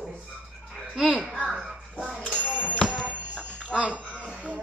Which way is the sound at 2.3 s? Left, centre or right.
Left.